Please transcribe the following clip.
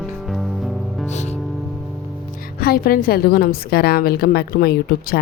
Hi friends, ಎಲ್ರಿಗೂ ನಮಸ್ಕಾರ. Welcome back to my YouTube channel.